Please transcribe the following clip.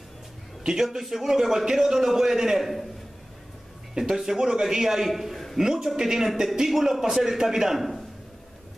Que yo estoy seguro que cualquier otro lo puede tener. Estoy seguro que aquí hay muchos que tienen testículos para ser el capitán.